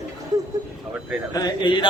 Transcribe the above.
আবার ট্রেন। এই।